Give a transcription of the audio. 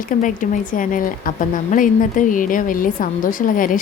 Welcome back to my channel. അപ്പം നമ്മൾ ഇന്നത്തെ വീഡിയോ വലിയ സന്തോഷമുള്ള കാര്യം.